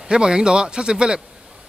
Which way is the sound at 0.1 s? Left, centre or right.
Right.